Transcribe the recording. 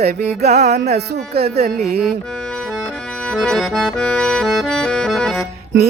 ಸವಿಗಾನ ಸುಖದಲ್ಲಿ.